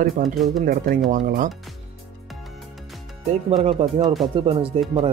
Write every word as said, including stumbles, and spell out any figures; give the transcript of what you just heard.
மாதிரி பண்ணுறதுக்கு இந்த இடத்த நீங்கள் வாங்கலாம். தேக்கு மரங்கள் பார்த்தீங்கன்னா ஒரு பத்து பதினஞ்சு தேக்கு மரம்.